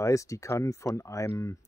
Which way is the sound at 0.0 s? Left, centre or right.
Left.